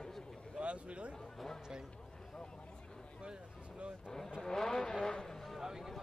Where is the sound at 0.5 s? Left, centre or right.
Right.